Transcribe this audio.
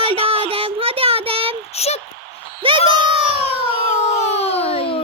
Geldi Adem. Hadi Adem. Şut. Ve gol!